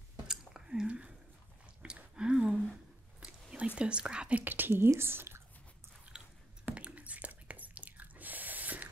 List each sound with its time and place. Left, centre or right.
0.3 s squish: centre
1.8 s a sound: centre
3.2 s whispering: centre
3.5 s speech: right
6.1 s biting: centre
6.7 s whispering: right